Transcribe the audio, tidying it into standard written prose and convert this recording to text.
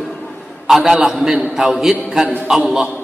adalah mentauhidkan Allah.